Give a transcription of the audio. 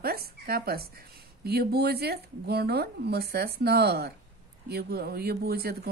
کپس۔ یہِ بوٗزِتھ گوٚنٛڈُن مٕسس نار۔ یہِ بوٗزِتھ۔